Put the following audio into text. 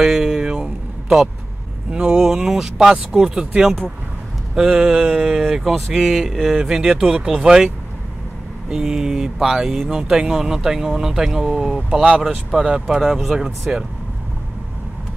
Um top. Num espaço curto de tempo consegui vender tudo o que levei e, pá, e não tenho palavras para vos agradecer.